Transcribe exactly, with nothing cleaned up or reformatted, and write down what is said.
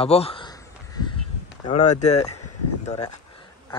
അപ്പോൾ നമ്മുടെ മറ്റേ എന്താ പറയുക.